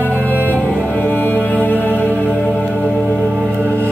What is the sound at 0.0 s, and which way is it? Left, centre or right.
Music, left.